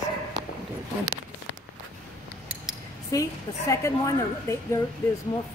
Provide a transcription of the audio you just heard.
See, the second one, there's more.